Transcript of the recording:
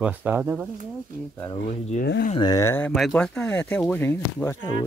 Gostava do negócio aqui, cara. Hoje em dia, né? Mas gosta até hoje ainda. Gosta até hoje.